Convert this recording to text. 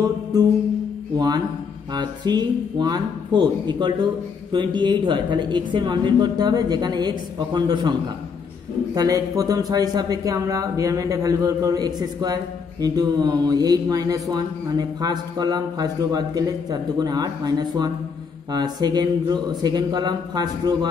2 1 R 3 1 4 equal to 28 হয়, তাহলে এক্সের মান বের করতে হবে, যেখানে এক্স অখণ্ড সংখ্যা। তাহলে প্রথম সারি সাপেক্ষে আমরা ডিটারমিনেন্টের ভ্যালু বের করবো। X square into eight minus one, মানে first column first row বাদ গেলে চার দুগুণে আট, minus one. আর second row, second column first row।